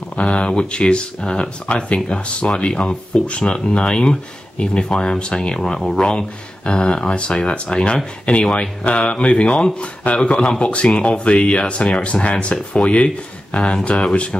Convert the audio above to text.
which is, I think, a slightly unfortunate name, even if I am saying it right or wrong. I say that's Aino. Anyway, moving on, we've got an unboxing of the Sony Ericsson handset for you, and we're just going